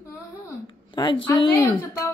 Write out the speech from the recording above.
Uhum. Tadinho. Até eu que tô.